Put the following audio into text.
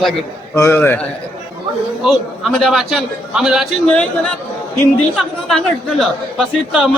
അതെ. ഓ, അമിതാഭ് ബച്ചൻ, അമിതാഭ് ബച്ചൻ ഇങ്ങനെ ഹിന്ദിയിൽ ഞാൻ കേട്ടിട്ടല്ലോ, പക്ഷേ ഈ തമിഴ്.